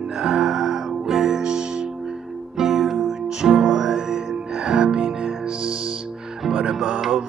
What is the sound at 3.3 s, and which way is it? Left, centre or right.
Music, centre.